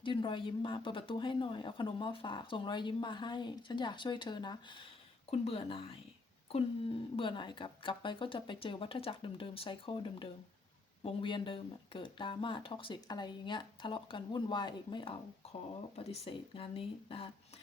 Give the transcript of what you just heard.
ยื่นรอยยิ้มมาเปิดประตูให้หน่อย เอาขนมมาฝาก ส่งรอยยิ้มมาให้ ฉันอยากช่วยเธอนะ คุณเบื่อหน่าย คุณเบื่อหน่ายกลับไปก็จะไปเจอวัฏจักรเดิมๆ cycle เดิมๆ วงเวียนเดิมอะเกิดดราม่า toxic อะไรอย่างเงี้ย ทะเลาะกันวุ่นวายอีกไม่เอา ขอปฏิเสธงานนี้นะคะ